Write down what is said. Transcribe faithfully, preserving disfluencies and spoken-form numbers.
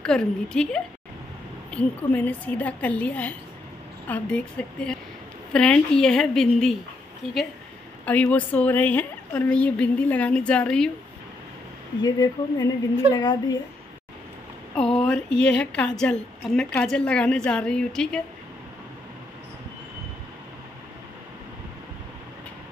करूँगी, ठीक है। इनको मैंने सीधा कर लिया है, आप देख सकते हैं। फ्रेंड ये है बिंदी, ठीक है। अभी वो सो रहे हैं और मैं ये बिंदी लगाने जा रही हूँ। ये देखो मैंने बिंदी लगा दी है। और ये है काजल, अब मैं काजल लगाने जा रही हूँ, ठीक है।